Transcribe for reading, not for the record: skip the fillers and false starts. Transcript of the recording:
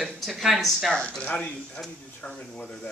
To kind of start. But how do you determine whether that